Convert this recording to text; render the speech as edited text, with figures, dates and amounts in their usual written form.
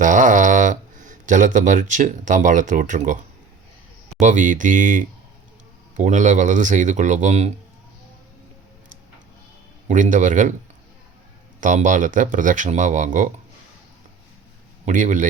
ஜலத்தை மறித்து தாம்பாளத்தில் விட்டுருங்கோ. உபவீதி பூணலை வலது செய்து கொள்ளவும். முடிந்தவர்கள் தாம்பாளத்தை பிரதட்சணமாக வாங்கோ. முடியவில்லை.